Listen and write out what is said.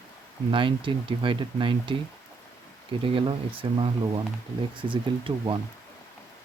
19 divided 90 কেটে গেল, এক্সের মান হলো 1, তাহলে x is equal to 1।